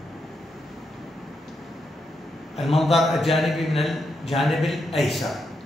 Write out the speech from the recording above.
المنظر الجانبي من الجانب الأيسر.